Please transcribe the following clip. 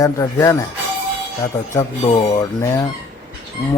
Enter થયા ને ત્યાં તો ચકડોળ ને.